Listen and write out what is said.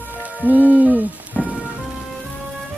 นี่